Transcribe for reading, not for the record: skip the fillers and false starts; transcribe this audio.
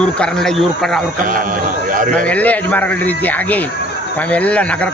ಇವ್ರ ಕರ್ನಲ್ಲ, ಇವ್ರ ಕರ್ನ, ಅವ್ರ ಕರ್ನ ಅನ್ಬೇಡಿ. ನಾವೆಲ್ಲ ಯಜಮಾನಗಳ ರೀತಿ ಆಗಿ ನಾವೆಲ್ಲ ನಗರ.